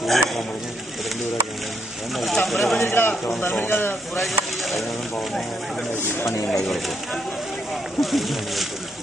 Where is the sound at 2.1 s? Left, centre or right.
Centre.